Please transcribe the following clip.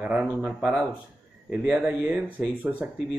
Agarrarnos mal parados. El día de ayer se hizo esa actividad.